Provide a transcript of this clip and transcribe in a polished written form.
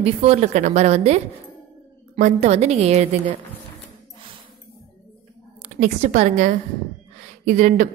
பிஃபோரில் இருக்க நம்பரை வந்து மந்த்தை வந்து நீங்கள் எழுதுங்க. நெக்ஸ்ட்டு பாருங்கள், இது ரெண்டு.